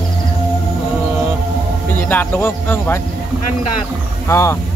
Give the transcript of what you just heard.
Cái gì Đạt đúng không? À, không phải. Anh Đạt. À.